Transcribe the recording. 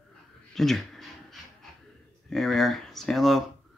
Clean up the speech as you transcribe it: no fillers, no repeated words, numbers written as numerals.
Ginger. Here we are. Say hello.